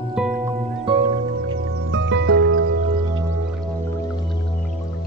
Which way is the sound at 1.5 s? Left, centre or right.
Right.